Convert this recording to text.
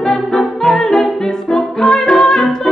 Männern allen ist noch keiner.